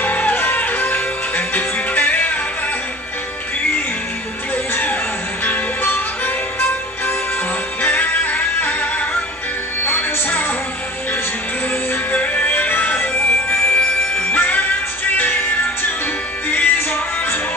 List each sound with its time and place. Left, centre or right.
0.0 s music: left
5.4 s music: left
7.8 s music: left
9.8 s music: left
12.1 s music: left
16.4 s music: left